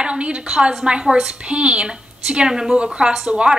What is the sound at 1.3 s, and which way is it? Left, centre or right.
Speech, right.